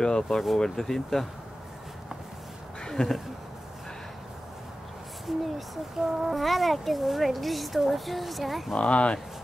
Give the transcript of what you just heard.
Ja, dette går veldig fint, ja. Snuse på. Her er ikke så veldig stor, synes jeg. Nei.